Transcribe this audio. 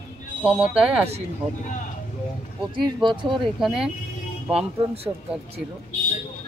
ক্ষমতায় আসীন হবে। 25 বছর এখানে বামফ্রন্ট সরকার ছিল।